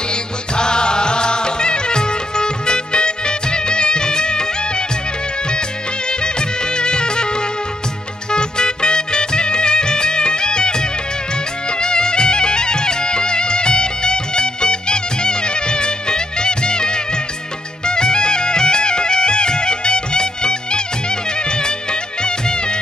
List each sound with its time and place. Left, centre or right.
0.1 s music: left
6.0 s music: left